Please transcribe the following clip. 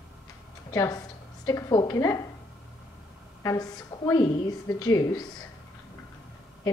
Just stick a fork in it and squeeze the juice.